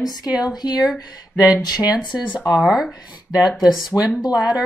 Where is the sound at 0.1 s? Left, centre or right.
Left.